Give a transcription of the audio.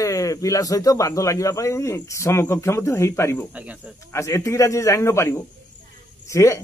ପିଲା ସହିତ ବାଦ ଲାଗିବା ପାଇଁ ସମକକ୍ଷ ମଧ୍ୟ ହେଇପାରିବ। ଆଜ୍ଞା ସାର୍। ଆଉ ଏତିକିଟା ଯିଏ ଜାଣି ନ ପାରିବ ସେ।